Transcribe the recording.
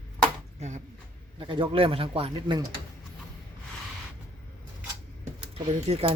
นะครับ แล้วก็ยกเลื่อยมาทางขวานิดนึง ก็เป็นวิธีการ